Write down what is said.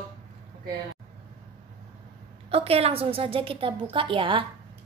Oke, langsung saja kita buka ya.